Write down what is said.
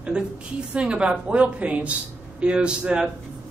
And the key thing about oil paints is that